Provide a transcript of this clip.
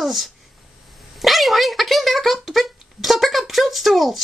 Anyway, I came back up to pick up Toadstool.